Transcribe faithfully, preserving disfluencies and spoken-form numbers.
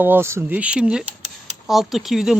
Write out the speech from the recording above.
Hava alsın diye. Şimdi alttaki vida.